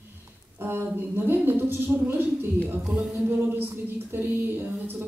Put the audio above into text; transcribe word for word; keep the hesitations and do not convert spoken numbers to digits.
Uh, nevím, mně to přišlo důležitý a kolem mě bylo dost lidí, kteří něco.